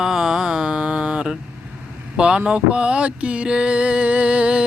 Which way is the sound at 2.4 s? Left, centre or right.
Right.